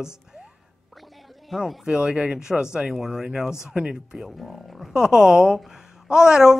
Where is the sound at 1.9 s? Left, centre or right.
Right; by 4.9 s centre.